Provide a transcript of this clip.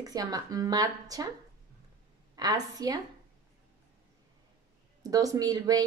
Que se llama Matcha Asia 2020.